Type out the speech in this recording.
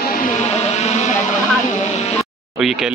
और ये।